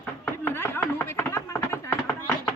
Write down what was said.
ไม่ปลือได้เอาลูกไปข้างล่างมันก็ไม่ใช่เอาตั้ง